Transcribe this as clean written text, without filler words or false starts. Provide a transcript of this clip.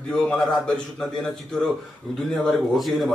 दियो, मलाई रातभरि सुत्न दिएन, चितो र दुनियाँ गरेको हो कि होइन।